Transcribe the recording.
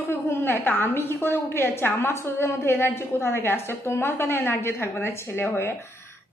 ঘুম নাই, তা আমি কি করে উঠে যাচ্ছি? আমার শরীরের মধ্যে এনার্জি কোথা থেকে আসছে? তোমার কেন এনার্জি থাকবে না ছেলে হয়ে?